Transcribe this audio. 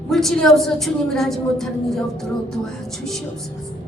물질이 없어 주님을 하지 못하는 일이 없도록 도와주시옵소서.